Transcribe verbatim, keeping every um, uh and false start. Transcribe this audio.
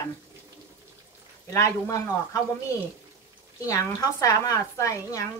เวลาอยู่เมืองนอกเขาบ่มี อีหยังเขาสามารถใส่อีหยัง